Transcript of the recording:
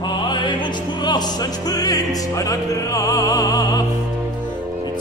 Keim und Spross entspringt seiner Kraft. Die